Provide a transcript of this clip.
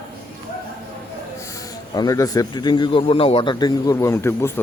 কারণ এটা সেফটি ট্যাঙ্কি করবো না ওয়াটার ট্যাঙ্কি করবো আমি ঠিক বুঝতে।